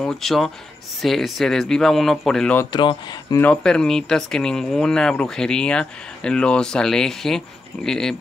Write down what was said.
Mucho, se desviva uno por el otro, no permitas que ninguna brujería los aleje.